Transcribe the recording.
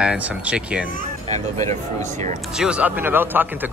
And some chicken and a little bit of fruits here. Gio's up and about talking to